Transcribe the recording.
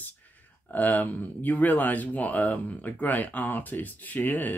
You realise what a great artist she is.